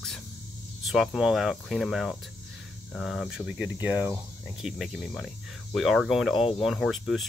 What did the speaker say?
Swap them all out, clean them out. She'll be good to go and keep making me money. We are going to all one horse boosters.